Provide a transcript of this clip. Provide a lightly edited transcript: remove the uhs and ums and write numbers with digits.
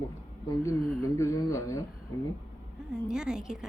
넘겨지는 거 아니야? 너무? 아니야, 애기가.